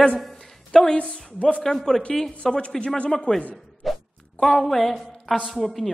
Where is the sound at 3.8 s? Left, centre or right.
Centre.